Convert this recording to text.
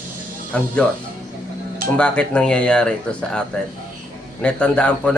Ang Diyos. Kung bakit nangyayari ito sa atin. Natandaan po.